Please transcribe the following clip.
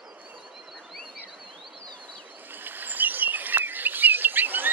(no speech)